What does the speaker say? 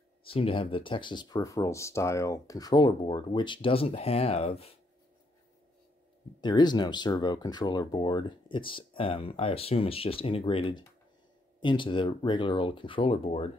Seem to have the Texas Peripherals style controller board, which doesn't have, there is no servo controller board. It's, I assume it's just integrated into the regular old controller board.